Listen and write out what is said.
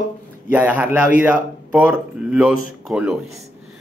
Y a dejar la vida por los colores.